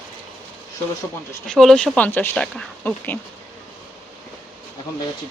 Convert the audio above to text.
1650 টাকা। 1650 টাকা, ওকে। এখন দেখাচ্ছি।